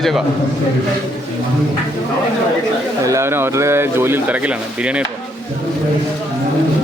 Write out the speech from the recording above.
ചേക്കാ. എല്ലാവരും അവരുടെ ജോലിയിൽ തിരക്കിലാണ്. ബിരിയാണി കേട്ടോ.